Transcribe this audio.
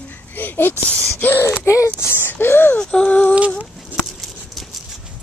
It's.